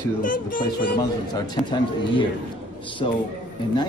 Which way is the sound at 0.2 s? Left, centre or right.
Left.